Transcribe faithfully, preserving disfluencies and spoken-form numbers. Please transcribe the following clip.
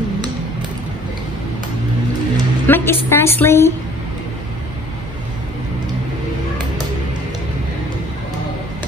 Make it nicely.